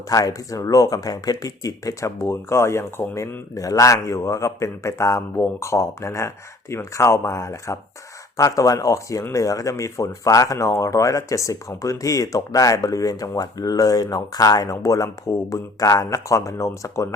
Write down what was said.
ทัยพิษณุโลกกำแพงเพชรพิจิตรเพชรบูรณ์ก็ยังคงเน้นเหนือล่างอยู่ก็เป็นไปตามวงขอบนั้นฮะที่มันเข้ามาแหละครับ ภาคตะวันออกเฉียงเหนือก็จะมีฝนฟ้าคะนอง70%ของพื้นที่ตกได้บริเวณจังหวัดเลยหนองคายหนองบัวลำพูบึงกาฬนครพนมสกลน